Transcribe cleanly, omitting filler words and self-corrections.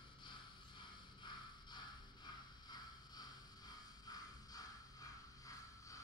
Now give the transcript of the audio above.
(no speech)